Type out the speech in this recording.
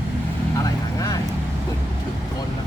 อะไรหาง่ายอึดถึกทนนะ